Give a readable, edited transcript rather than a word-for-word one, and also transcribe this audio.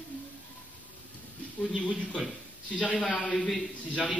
Au niveau du col. Si j'arrive à arriver, si j'arrive